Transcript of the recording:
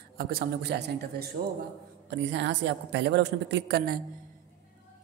आपके सामने कुछ ऐसा इंटरफेस शो होगा और यहाँ से आपको पहले वाले ऑप्शन पर क्लिक करना है।